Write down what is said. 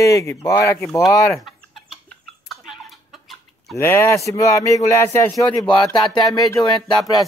Bora que bora. Lécio, meu amigo Lécio é show de bola. Tá até meio doente da pressão.